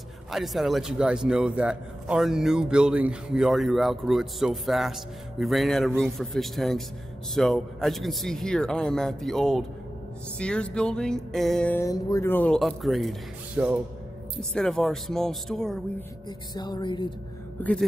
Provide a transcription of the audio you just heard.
I just had to let you guys know that our new building, we already outgrew it so fast. We ran out of room for fish tanks. So as you can see here, I am at the old Sears building and we're doing a little upgrade. So instead of our small store, we accelerated. Look at this.